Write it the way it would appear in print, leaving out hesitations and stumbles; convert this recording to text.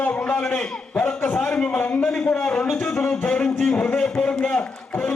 ఉండాలని మరొక్కసారి మిమ్మల్ని అందరినీ కూడా రెండు చేతులు జోడించి హృదయపూర్వకంగా.